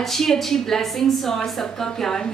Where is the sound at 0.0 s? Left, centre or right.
Centre.